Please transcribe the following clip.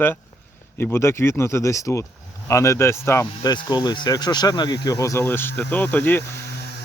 І буде квітнути десь тут, а не десь там, десь колись. А якщо ще на рік його залишити, то тоді.